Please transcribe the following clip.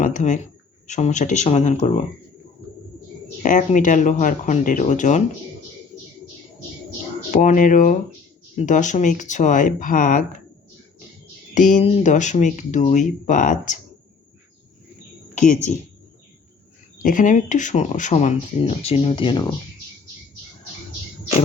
মাধ্যমে সমস্যাটি সমাধান করব। 1 মিটার লোহার খণ্ডের ওজন 15.6 ভাগ 3.25 কেজি। এখানে আমি একটু সমান চিহ্ন দিয়ে নেব।